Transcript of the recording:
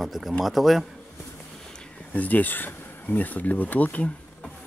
Она такая матовая. Здесь место для бутылки.